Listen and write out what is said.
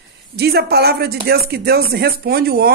Diz a palavra de Deus que Deus responde o